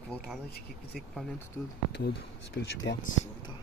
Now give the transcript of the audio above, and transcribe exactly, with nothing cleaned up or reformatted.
Voltar à noite aqui com os equipamentos tudo. Tudo. Spirit Box. Voltar.